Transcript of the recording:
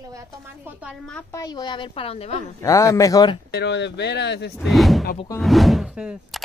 Le voy a tomar foto al mapa y voy a ver para dónde vamos. Ah, mejor. Pero de veras, ¿a poco no saben ustedes?